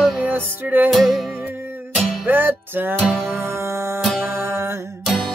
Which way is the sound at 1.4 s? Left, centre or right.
Right.